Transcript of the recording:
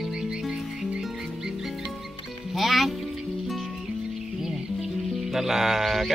Hẹ ai? Nên là cái.